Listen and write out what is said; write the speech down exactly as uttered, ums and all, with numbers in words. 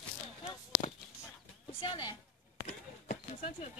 不想嘞，你想去。